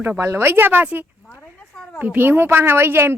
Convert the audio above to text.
તો પાલ વઈ જા પાછી. ભીહું પાસે વઈ જાય એમ.